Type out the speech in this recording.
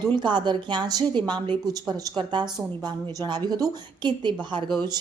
અબ્દુલ કાદર ક્યાં છે તે મામલે પૂછપરછ કરતા સોની બાનુએ જણાવ્યું હતું કે તે બહાર ગયો છે.